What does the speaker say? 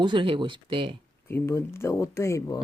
옷을 해고 싶대. 그게 뭐, 또 옷도 입어.